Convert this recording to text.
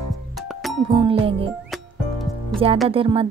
भून लेंगे। ज़्यादा देर मत।